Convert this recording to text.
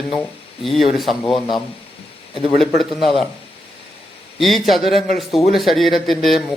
ഈ ഒരു സംഭവം നാം ഇത് വെളിപ്പെടുത്തുന്നതാണ്. ഈ ചതുരങ്ങൾ സ്ഥൂല ശരീരത്തിന്റെ.